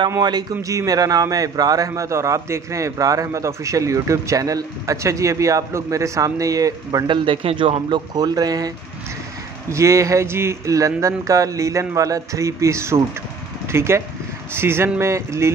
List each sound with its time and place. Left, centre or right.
0.2 s speech: right
7.1 s speech: right
9.7 s speech: right